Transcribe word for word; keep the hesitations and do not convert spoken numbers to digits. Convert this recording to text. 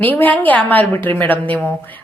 ನೀವು ಹೆಂಗೆ ಯಾಮಾರ್ಬಿಟ್ರಿ ಮೇಡಮ್ ನೀವು?